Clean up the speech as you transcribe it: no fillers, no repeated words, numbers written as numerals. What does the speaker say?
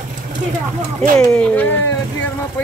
ஏய்.